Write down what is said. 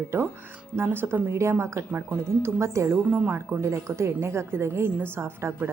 ಬಿಟ್ಟು ನಾನು ಸ್ವಲ್ಪ ಮೀಡಿಯಮಾಗಿ ಕಟ್ ಮಾಡ್ಕೊಂಡಿದ್ದೀನಿ. ತುಂಬ ತೆಳುವೂ ಮಾಡ್ಕೊಂಡಿಲ್ಲ, ಯಾಕಂದರೆ ಎಣ್ಣೆಗೆ ಹಾಕ್ತಿದ್ದಂಗೆ ಇನ್ನೂ ಸಾಫ್ಟ್ ಆಗಿಬಿಡುತ್ತೆ.